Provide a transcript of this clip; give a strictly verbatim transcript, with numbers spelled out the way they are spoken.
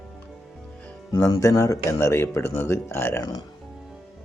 നന്ദനാർ എന്നറിയപ്പെടുന്നത് ആരാണ്?